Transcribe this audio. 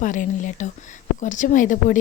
പറയണില്ല കേട്ടോ. കുറച്ച് മൈദപ്പൊടി.